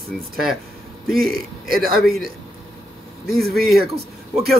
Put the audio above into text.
I mean, these vehicles. What kills